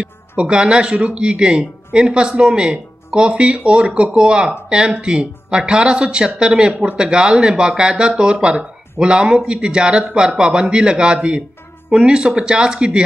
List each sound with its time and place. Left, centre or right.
0.0 s speech: centre